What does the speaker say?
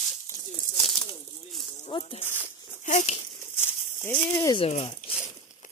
Dude, someone put a wooden door on What the it. heck? Maybe it is a vine.